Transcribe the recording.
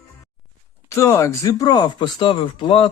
Так, зібрав, поставив плату.